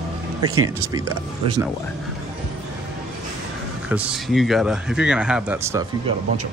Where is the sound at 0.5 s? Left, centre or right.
Right.